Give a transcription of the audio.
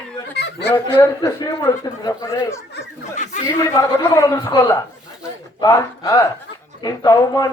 నాకేడితే సీముడు వచ్చింది చెప్పలే. చీముడి మన గుడ్లకు మనం చూసుకోవాలా? ఇంత అవమానం.